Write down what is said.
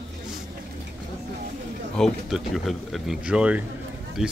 Hope that you have enjoyed this.